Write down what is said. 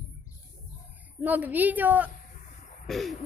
Много видео.